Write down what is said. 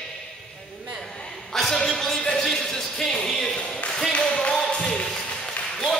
Amen. I said we believe that Jesus is king. He is king over all kings. Lord.